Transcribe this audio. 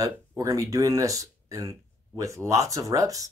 We're going to be doing this with lots of reps.